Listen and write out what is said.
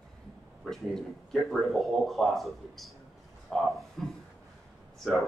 which means we get rid of a whole class of leaks. So